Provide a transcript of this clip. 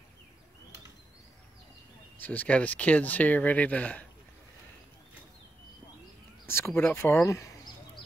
So he's got his kids here ready to scoop it up for him.